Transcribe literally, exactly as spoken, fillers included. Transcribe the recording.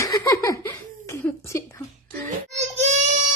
김치도.